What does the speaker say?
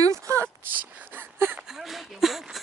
Much.